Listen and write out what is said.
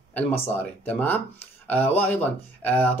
المصاري، تمام. وأيضا.